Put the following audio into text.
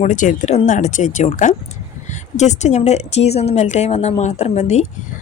കൂടി ചേർത്തിട്ട് ഒന്ന് അടച്ച് വെച്ച് കൊടുക്കാം. ജസ്റ്റ് നമ്മുടെ ചീസ് ഒന്ന് മെൽറ്റായി വന്നാൽ മാത്രം മതി.